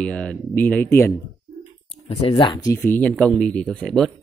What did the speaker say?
Đi lấy tiền nó sẽ giảm chi phí nhân công đi thì tôi sẽ bớt.